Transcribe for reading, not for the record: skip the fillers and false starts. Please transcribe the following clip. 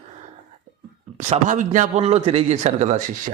సభా విజ్ఞాపనలో తెలియజేశాను కదా శిష్య.